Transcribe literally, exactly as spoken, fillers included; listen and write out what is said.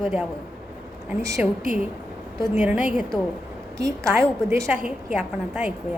द्यावं. आणि शेवटी तो निर्णय घेतो की काय उपदेश आहे हे आपण आता ऐकूया.